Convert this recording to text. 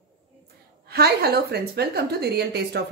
Hi hello friends, welcome to the real taste of.